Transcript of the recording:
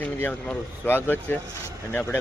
મીડિયામાં તમારું સ્વાગત છે અને આપણે.